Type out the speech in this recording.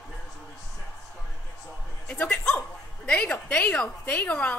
It's okay. Oh, there you go. There you go. There you go, Rollins.